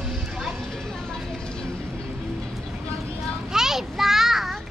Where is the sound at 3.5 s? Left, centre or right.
Centre.